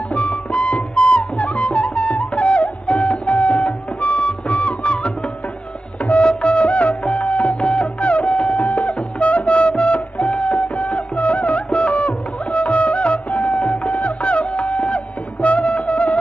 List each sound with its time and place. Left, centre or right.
0.1 s music: left
6.2 s music: left